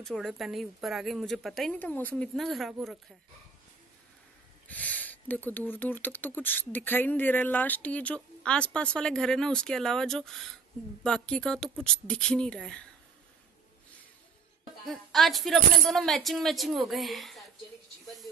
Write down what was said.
चोड़े पहने ही ऊपर आ गई, मुझे पता ही नहीं था मौसम इतना खराब हो रखा है। देखो दूर दूर तक तो कुछ दिखाई नहीं दे रहा है। लास्ट ये जो आसपास वाले घर है ना, उसके अलावा जो बाकी का तो कुछ दिख ही नहीं रहा है। आज फिर अपने दोनों मैचिंग मैचिंग हो गए हैं।